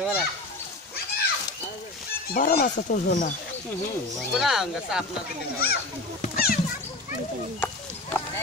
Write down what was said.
বড় মাছ তো না।